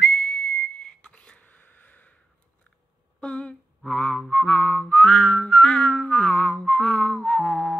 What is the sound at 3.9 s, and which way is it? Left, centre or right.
Music, centre.